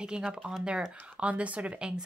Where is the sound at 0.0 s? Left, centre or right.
Centre.